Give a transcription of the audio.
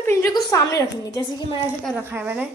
पिंजरे को सामने रखेंगे, जैसे कि मैंने ऐसे कर रखा है मैंने।